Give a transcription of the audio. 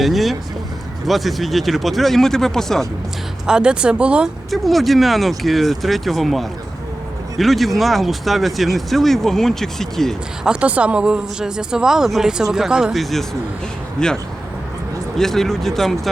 20 свидетелей подтвердят, і ми тебе посадимо. А де це було? Це було в Дем'яновці 3 марта. І люди в наглу ставляться, в них цілий вагончик сітей. А хто саме, ви вже з'ясували? Поліцію викликали? Як же ти з'ясуєш? Як? Якщо люди там.